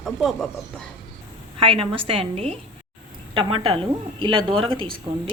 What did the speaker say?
అబ్బా. హాయ్, నమస్తే అండి. టమాటాలు ఇలా దూరగా తీసుకోండి.